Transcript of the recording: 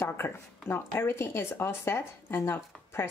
Darker. Now everything is all set, and now press.